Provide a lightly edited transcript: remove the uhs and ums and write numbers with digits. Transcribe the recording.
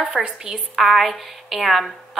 Our first piece, I am